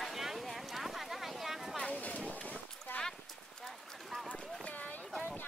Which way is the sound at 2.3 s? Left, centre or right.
Left.